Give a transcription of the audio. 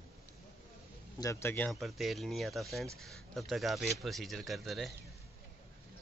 जब तक यहाँ पर तेल नहीं आता फ्रेंड्स, तब तक आप ये प्रोसीजर करते रहे।